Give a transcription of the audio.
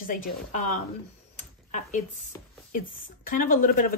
As I do. It's kind of a little bit of a